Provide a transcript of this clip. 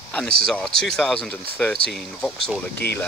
And this is our 2013 Vauxhall Agila.